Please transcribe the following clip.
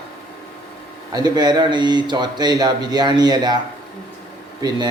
അതിന്റെ പേരാണ് ഈ ചോറ്റയില, ബിരിയാണി ഇല, പിന്നെ.